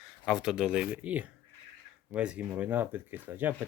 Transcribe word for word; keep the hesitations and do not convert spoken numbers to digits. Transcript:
Автодоливи. І весь геморой на підкислювач. Я.